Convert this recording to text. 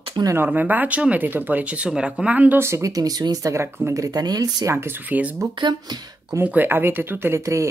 Un enorme bacio, mettete un pollice su, mi raccomando, seguitemi su Instagram come Greta Nails e anche su Facebook. Comunque avete tutte le tre.